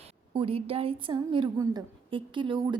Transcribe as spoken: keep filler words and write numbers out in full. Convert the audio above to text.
उडीद डाळीचं मिरगुंड. एक किलो उडीद.